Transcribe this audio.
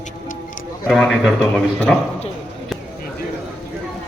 కార్యక్రమాన్ని ఇంతటితో ముగిస్తున్నాం.